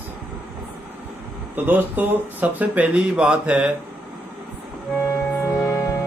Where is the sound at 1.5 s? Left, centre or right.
Right.